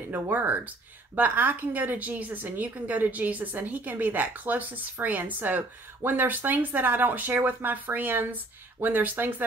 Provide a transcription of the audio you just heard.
Into words. But I can go to Jesus and you can go to Jesus and he can be that closest friend. So when there's things that I don't share with my friends, when there's things that